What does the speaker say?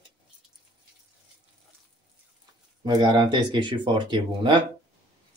Vă garantez că e și foarte bună.